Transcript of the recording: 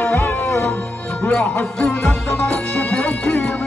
يا حسين انت مالكش في يوم.